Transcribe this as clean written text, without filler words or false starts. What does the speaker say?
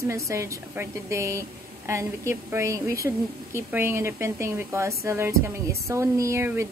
Message for today, and we keep praying. We should keep praying and repenting because the Lord's coming is so near. With